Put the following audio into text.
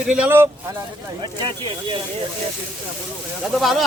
હાલો. દાદા, હાલો.